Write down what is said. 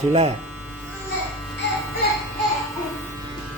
ทีแรก